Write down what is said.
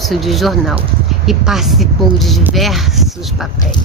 De jornal e participou de diversos papéis.